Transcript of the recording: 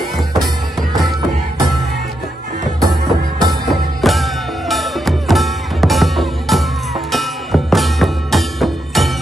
(no speech)